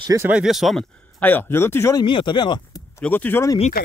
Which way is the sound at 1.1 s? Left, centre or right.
Left.